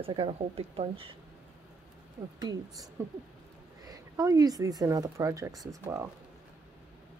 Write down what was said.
I got a whole big bunch of beads. I'll use these in other projects as well.